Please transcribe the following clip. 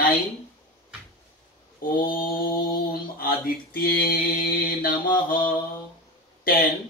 9, Om Aditye Namaha. 10.